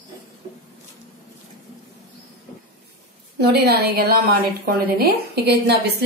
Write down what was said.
ನೋಡಿ, ನಾನೀಗೆಲ್ಲ ಮಾಡಿಟ್ಕೊಂಡಿದ್ದೀನಿ. ಈಗ ಇದನ್ನ ಬಿಸಿಲು.